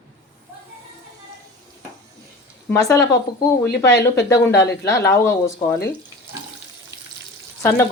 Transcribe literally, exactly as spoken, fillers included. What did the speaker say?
మసాలా పప్పుకు ఉల్లిపాయలు పెద్దగా ఉండాలి, ఇట్లా లావుగా కోసుకోవాలి. సన్న.